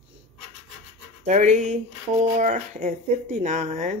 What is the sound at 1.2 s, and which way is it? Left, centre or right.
Speech, right.